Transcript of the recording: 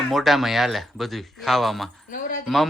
મોઢામાં હાલે બધું ખાવામાં. નવરાત્રી.